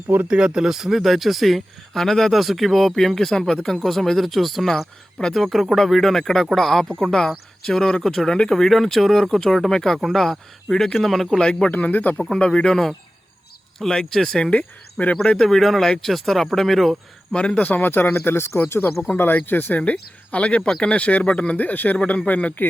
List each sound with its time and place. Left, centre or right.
0.3 s speech: centre
11.3 s speech: centre
11.7 s speech: left
12.4 s speech: centre
15.4 s speech: centre
17.5 s a man's voice: left